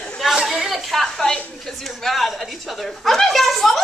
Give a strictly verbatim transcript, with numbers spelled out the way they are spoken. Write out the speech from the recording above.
Now you're gonna cat fight because you're mad at each other. Oh my gosh, what